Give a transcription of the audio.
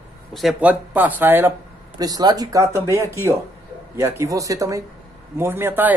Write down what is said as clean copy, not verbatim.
Você pode passar ela para esse lado de cá também aqui, ó. E aqui você também movimentar.